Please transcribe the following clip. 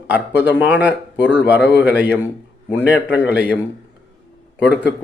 அற்புதமான பொருள் வரவுகளையும் முன்னேற்றங்களையும் கொடுக்க.